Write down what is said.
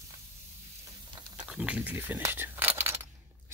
Completely finished.